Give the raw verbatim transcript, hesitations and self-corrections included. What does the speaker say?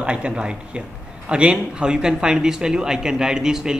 I can write here. Again, how you can find this value? I can write this value.